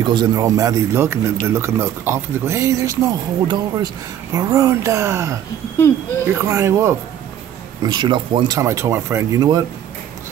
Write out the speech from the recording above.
Goes in, they're all mad. They look, and then they look in the office. They go, "Hey, there's no holdovers. Marunda, you're crying wolf." And sure enough, one time I told my friend, you know what?